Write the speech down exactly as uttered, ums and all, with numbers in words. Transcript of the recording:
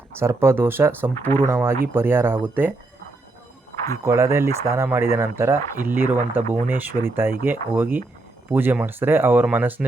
ಸರ್ಪದೋಷ ಸಂಪೂರ್ಣವಾಗಿ ಪರಿಹಾರ ಆಗುತ್ತೆ. ಈ ಕೊಳದಲ್ಲಿ ಸ್ನಾನ ಮಾಡಿದ ನಂತರ ಇಲ್ಲಿರುವಂಥ ಭುವನೇಶ್ವರಿ ತಾಯಿಗೆ ಹೋಗಿ ಪೂಜೆ ಮಾಡಿಸಿದ್ರೆ ಅವರ ಮನಸ್ಸಿನ.